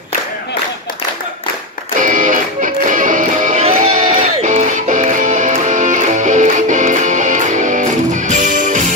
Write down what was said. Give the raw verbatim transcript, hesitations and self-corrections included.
(no speech)